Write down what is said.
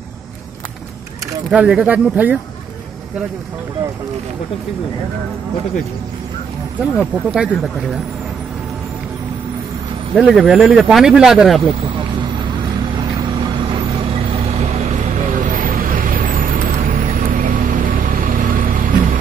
उठा लीजिए, एक आदमी उठाइए। फोटो खींच, चलो फोटो का ही चिंता करेगा। ले लीजिए भैया, ले लीजिए, पानी भी ला दे रहे हैं आप लोग को।